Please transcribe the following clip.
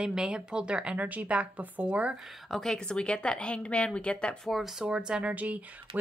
They may have pulled their energy back before, okay, because we get that Hanged Man, we get that Four of Swords energy. We